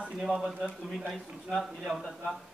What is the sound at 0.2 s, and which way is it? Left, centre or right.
Speech, centre.